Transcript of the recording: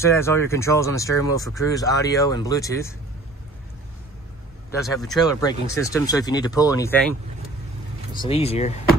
So it has all your controls on the steering wheel for cruise, audio, and Bluetooth. It does have the trailer braking system, so if you need to pull anything, it's easier.